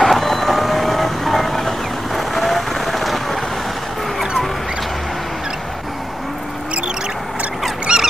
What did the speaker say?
(no speech)